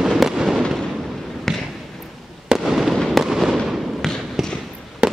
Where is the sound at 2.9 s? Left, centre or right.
Centre.